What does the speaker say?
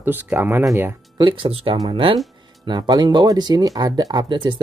Status keamanan ya. Klik status keamanan. Nah, paling bawah di sini ada update sistem.